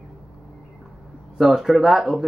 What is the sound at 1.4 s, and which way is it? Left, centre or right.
Speech, centre.